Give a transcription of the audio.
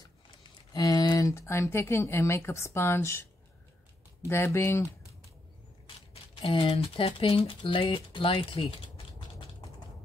And I'm taking a makeup sponge, dabbing and tapping lightly.